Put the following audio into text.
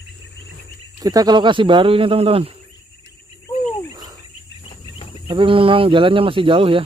Kita ke lokasi baru ini teman-teman. Tapi memang jalannya masih jauh ya.